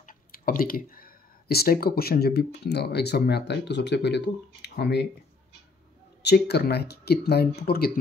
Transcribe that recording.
अब देखिए, इस टाइप का क्वेश्चन जब भी एग्जाम में आता है तो सबसे पहले तो हमें चेक करना है कि कितना इनपुट और कितना।